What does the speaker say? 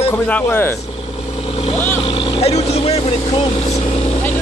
Coming that way. Head under the wave when it comes.